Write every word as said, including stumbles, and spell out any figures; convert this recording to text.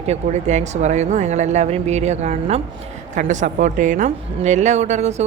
കൂടി thanks പറയുന്നു. നിങ്ങളെല്ലാവരും വീഡിയോ കാണണം, കണ്ട് സപ്പോർട്ട് ചെയ്യണം. എല്ലാ കൂട്ടുകാർക്കും.